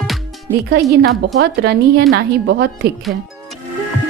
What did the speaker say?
देखा, ये ना बहुत रनी है ना ही बहुत थिक है।